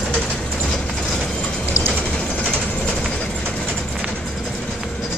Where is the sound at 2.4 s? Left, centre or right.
Centre.